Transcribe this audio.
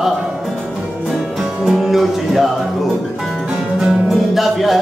No telhado da.